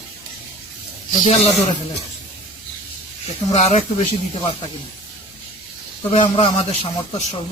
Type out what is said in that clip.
যদি আল্লাহ ধরে ফেলে, তো তোমরা আরো একটু বেশি দিতে পারতা কিনা। তবে আমরা আমাদের সামর্থ্য।